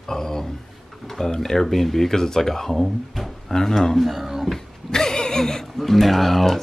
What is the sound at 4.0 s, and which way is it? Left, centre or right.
Speech, centre.